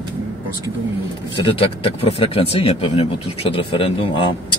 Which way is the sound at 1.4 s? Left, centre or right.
Left.